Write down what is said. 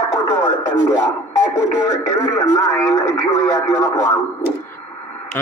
Ecuador, India. Ecuador, India 9, Juliet Uniform.